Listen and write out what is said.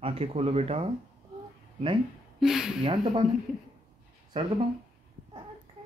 आंखें खोलो बेटा। नहीं, यहाँ दबाना, सर दबाओ।